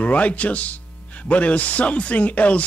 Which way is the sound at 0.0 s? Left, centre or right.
Left.